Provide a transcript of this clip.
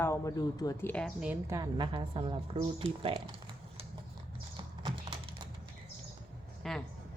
เรามาดูตัวที่แอดเน้นกันนะคะสำหรับรูดที่8อ่ะ